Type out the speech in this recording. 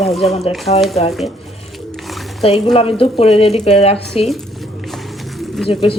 ভাইজা আমাদের খাওয়াইতো আগে। তো এগুলো আমি দুপুরে রেডি করে রাখছি, যে কইছি।